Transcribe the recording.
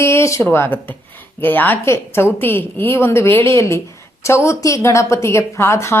ಶುರುವಾಗುತ್ತೆ. ಈಗ ಯಾಕೆ ಚೌತಿ ಈ ಒಂದು ವೇಳೆಯಲ್ಲಿ ಚೌತಿ ಗಣಪತಿಗೆ ಪ್ರಾಧಾನ್ಯ.